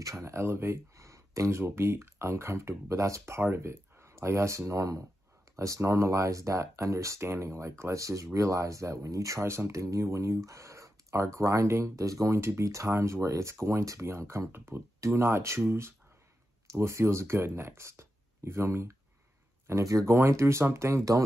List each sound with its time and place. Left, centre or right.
0.0 s speech: right